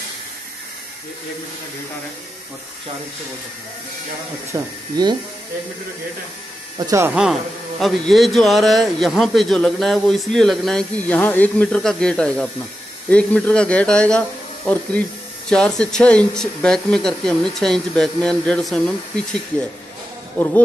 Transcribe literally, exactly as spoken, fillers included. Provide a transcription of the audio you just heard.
ये एक मीटर का गेट आ रहा है और चार इंच के वॉल पड़ने हैं। ग्यारह सौ। अच्छा ये एक मीटर का गेट है। अच्छा हाँ, अब ये जो आ रहा है यहाँ पे जो लगना है वो इसलिए लगना है कि यहाँ एक मीटर का गेट आएगा अपना, एक मीटर का गेट आएगा और करीब चार से छः इंच बैक में करके हमने छः इंच बैक में यानी डेढ़ सौ एम एम पीछे किया है और वो।